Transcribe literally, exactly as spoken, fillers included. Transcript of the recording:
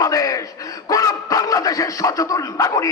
বাংলাদেশ, কোন বাংলাদেশের সচেতন নাগরিক।